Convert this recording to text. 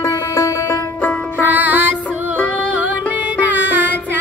Hason.